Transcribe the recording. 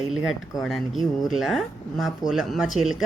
ఇల్లు కట్టుకోవడానికి ఊర్లో. మా పొలం, మా చిలుక.